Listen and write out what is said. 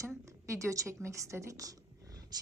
Video çekmek istedik.